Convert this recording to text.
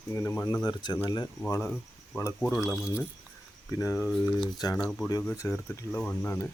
ഇങ്ങനെ മണ്ണ് നിറച്ച നല്ല വളക്കൂറുള്ള മണ്ണ്, പിന്നെ ചാണകപ്പൊടിയൊക്കെ ചേർത്തിട്ടുള്ള മണ്ണാണ്.